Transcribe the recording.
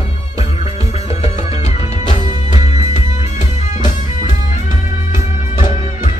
(no speech)